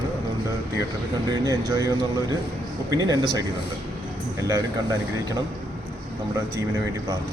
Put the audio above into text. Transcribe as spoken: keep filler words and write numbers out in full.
അതുകൊണ്ട് തിയേറ്ററിൽ കണ്ടു കഴിഞ്ഞാൽ എൻജോയ് ചെയ്യുമെന്നുള്ളൊരു ഒപ്പീനിയൻ എന്റെ സൈഡിൽ നിന്നുണ്ട്. എല്ലാവരും കണ്ട് അനുഗ്രഹിക്കണം. നമ്മുടെ ടീമിന് വേണ്ടി പ്രാർത്ഥിക്കണം.